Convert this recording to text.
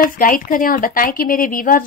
Guide करें और बताएं कि मेरे व्यूअर्स।